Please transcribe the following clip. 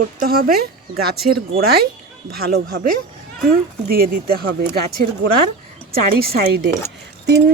করতে হবে, গাছের গোড়ায় ভালোভাবে দিয়ে দিতে হবে, গাছের গোড়ার চারি সাইডে। 3।